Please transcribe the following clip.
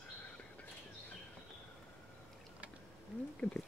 I can take.